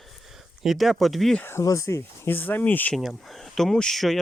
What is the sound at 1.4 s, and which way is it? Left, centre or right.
Speech, left.